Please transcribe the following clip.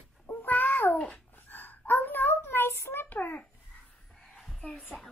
Wow! Oh no, my slipper. There's.